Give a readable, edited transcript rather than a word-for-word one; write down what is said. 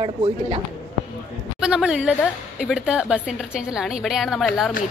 അവിടെ പോയിട്ടില്ല. ഇപ്പം നമ്മളുള്ളത് ഇവിടുത്തെ ബസ് ഇന്റർചേഞ്ചിലാണ്. ഇവിടെയാണ് നമ്മൾ എല്ലാവരും മീറ്റ്.